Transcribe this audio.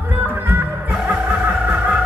ลูลาจ้า